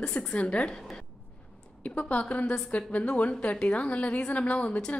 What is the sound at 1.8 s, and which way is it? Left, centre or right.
A woman's voice, left.